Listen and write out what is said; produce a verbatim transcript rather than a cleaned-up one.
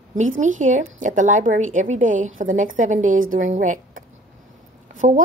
Meet me here at the library every day for the next seven days during rec. For what?